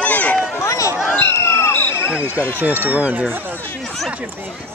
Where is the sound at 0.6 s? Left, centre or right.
Left.